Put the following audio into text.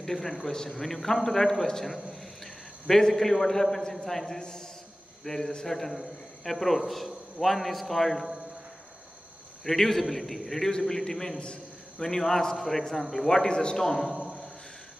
Different question. When you come to that question, basically what happens in science is there is a certain approach. One is called reducibility. Reducibility means when you ask, for example, what is a stone?